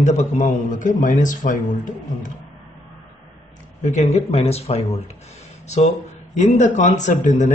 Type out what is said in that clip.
இந்த பக்கமாக உங்களுக்கு -5 வோல்ட் வந்துடும். You can get -5 volt. So இந்த கான்செப்ட், இந்த.